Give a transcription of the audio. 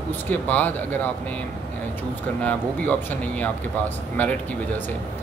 उसके बाद अगर आपने चूज़ करना है, वो भी ऑप्शन नहीं है आपके पास मेरिट की वजह से।